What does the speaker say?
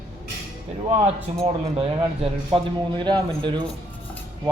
ഒരു വാച്ച് മോഡലുണ്ട്, ഞാൻ കാണിച്ചു തരാം. 13 ഗ്രാമിന്റെ ഒരു.